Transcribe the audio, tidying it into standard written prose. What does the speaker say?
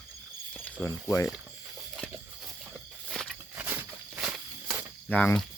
สวนกล้วย ยาง